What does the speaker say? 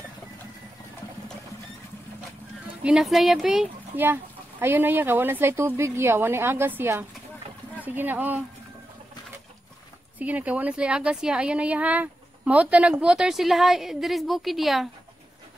Enough na ya, be. Ya. Ayun na ya, kay wala sila tubig ya, wala agas ya. Sige na oh. Sige na kay wala sila agas ya. Ayun na ya ha. Mahot na nag-water sila ha, diri sa bukid ya.